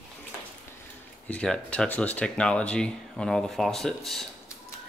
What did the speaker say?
He's got touchless technology on all the faucets.